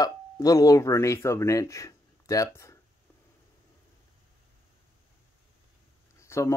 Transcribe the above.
A little over an eighth of an inch depth. So I'm